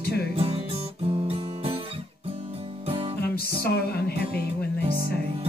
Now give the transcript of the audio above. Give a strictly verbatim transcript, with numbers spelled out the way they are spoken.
Too. And I'm so unhappy when they say.